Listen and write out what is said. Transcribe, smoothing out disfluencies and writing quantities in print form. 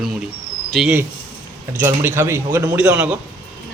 মুড়ি ঠিকই, একটা জলমুড়ি খাবি? ওকে একটা মুড়ি দাও না গো।